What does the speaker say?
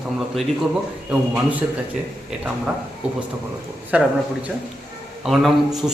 আমরা তৈরি করব এবং মানুষের কাছে এটা আমরা উপস্থাপনা করব। স্যার, আপনার পরিচয়? আমার নাম।